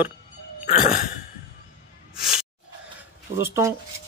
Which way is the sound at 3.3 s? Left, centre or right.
Centre.